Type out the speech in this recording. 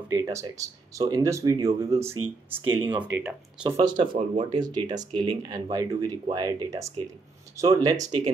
Data sets. So in this video, we will see scaling of data. So first of all, what is data scaling and why do we require data scaling? So let's take an